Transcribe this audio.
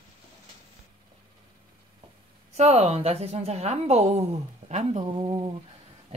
So, und das ist unser Rambo. Rambo.